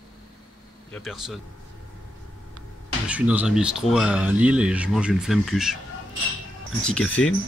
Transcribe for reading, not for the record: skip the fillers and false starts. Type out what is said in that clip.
Il n'y a personne. Je suis dans un bistrot à Lille et je mange une flammekueche. Un petit café.